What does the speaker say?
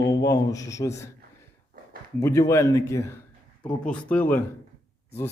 Увагу, що щось будівельники пропустили.